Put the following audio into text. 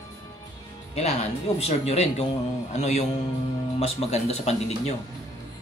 Kailangan i-observe nyo rin kung ano yung mas maganda sa pandinig nyo.